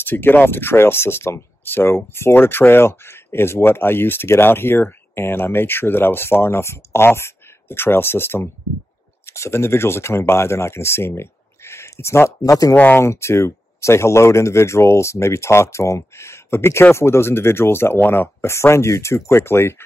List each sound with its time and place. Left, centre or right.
0.0 s speech: left
12.7 s speech: left
13.0 s speech: left